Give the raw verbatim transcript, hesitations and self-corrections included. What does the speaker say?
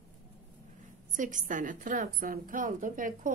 sekiz tane trabzan kaldı ve kol